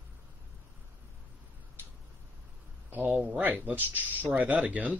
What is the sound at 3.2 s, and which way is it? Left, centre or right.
Speech, right.